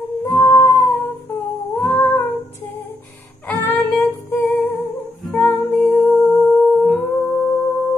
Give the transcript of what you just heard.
Never wanted anything from you.